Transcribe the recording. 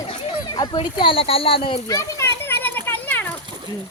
അത് പിടിച്ചല്ല, കല്ലാന്ന് കരുതിയ. കല്ലാണോ?